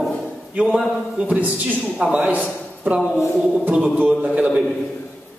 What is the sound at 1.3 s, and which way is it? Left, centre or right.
A man's voice, right.